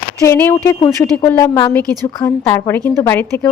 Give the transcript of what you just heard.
ট্রেনে উঠে খুনসুটি করলাম মামি কিছুক্ষণ, তারপরে কিন্তু বাড়ির থেকে।